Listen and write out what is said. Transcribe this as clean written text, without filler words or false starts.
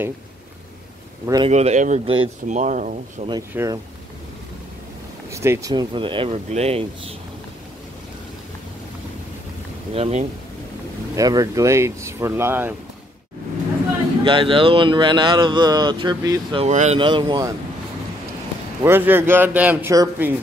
We're gonna go to the Everglades tomorrow, so make sure stay tuned for the Everglades. You know what I mean? Everglades for life. Guys, the other one ran out of the chirpies, so we're at another one. Where's your goddamn chirpies?